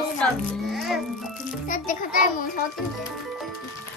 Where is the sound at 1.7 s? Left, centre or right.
Left.